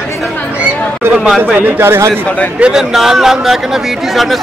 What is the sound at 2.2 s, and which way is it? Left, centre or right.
Speech, left.